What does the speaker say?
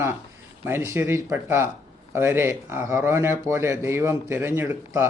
മനുഷ്യരിൽപ്പെട്ട അവരെ അഹറോനെ പോലെ ദൈവം തിരഞ്ഞെടുത്ത.